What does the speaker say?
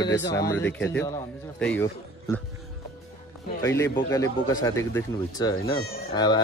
Dress राम्रो देखिएको थियो, त्यही हो। ल कहिले बोकाले बोका साटेको देख्नुभएको छ होइन? अब।